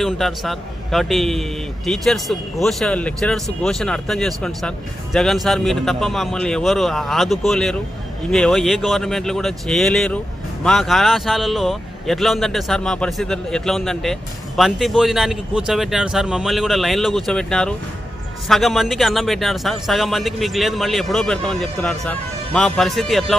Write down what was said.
ఉంటారు సార్. కాబట్టి టీచర్స్ ఘోష, లెక్చరర్స్ ఘోషను అర్థం చేసుకోండి సార్. జగన్ సార్, మీరు తప్ప మమ్మల్ని ఎవరు ఆదుకోలేరు, ఇంకా ఏ గవర్నమెంట్లు కూడా చేయలేరు. మా కళాశాలలో ఎట్లా ఉందంటే సార్, మా పరిస్థితి ఎట్లా ఉందంటే బంతి భోజనానికి కూర్చోబెట్టినారు సార్, మమ్మల్ని కూడా లైన్లో కూర్చోబెట్టినారు. సగం మందికి అన్నం పెట్టినారు సార్, సగం మందికి మీకు లేదు మళ్ళీ ఎప్పుడో పెడతామని చెప్తున్నారు సార్. మా పరిస్థితి ఎట్లా